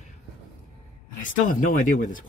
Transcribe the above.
And I still have no idea where this